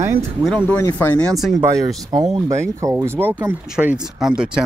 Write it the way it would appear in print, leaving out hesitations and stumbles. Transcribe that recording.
We don't do any financing. Buyer's own bank, always welcome. Trades under 10.